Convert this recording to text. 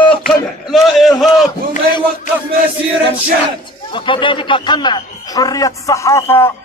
قمع لا إرهاب وما يوقف مسيرة الشعب. وكذلك قمع حرية الصحافة.